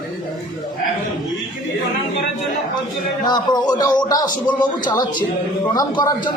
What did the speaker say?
না, ওটা সুবলবাবু চালাচ্ছে। প্রণাম করার জন্য।